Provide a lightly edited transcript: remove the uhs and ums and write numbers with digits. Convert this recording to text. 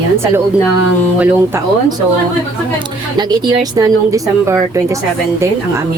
Ayan, sa loob ng 8 taon. So, nag 8 years na nung December 27 din ang aming